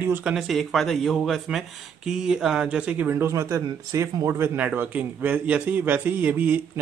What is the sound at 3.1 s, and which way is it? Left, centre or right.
Speech, right.